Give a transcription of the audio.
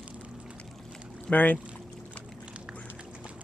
Marion.